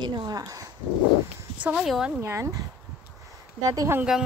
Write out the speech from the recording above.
Yun nga. So ngayon, yan. Dati hanggang